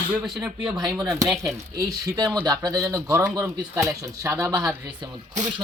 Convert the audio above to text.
ফ্যাশনের প্রিয় ভাই বোনেরা দেখেন, এই শীতের মধ্যে আপনাদের জন্য গরম গরম কিছু কালেকশন সাদাবাহার ড্রেসের মধ্যে খুবই।